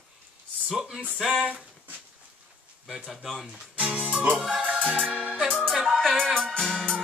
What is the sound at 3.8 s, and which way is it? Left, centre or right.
Speech, right.